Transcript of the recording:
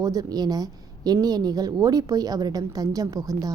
போதும் என எண்ணிய நிகழ் ஓடிப்போய் அவரிடம் தஞ்சம் புகுந்தார்.